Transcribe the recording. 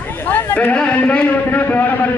இதெல்லாம் ரெண்டு கையில் ஊத்துனா.